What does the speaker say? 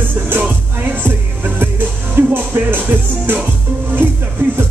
Listen up, I ain't saying the lady, you all better listen up. Keep that piece of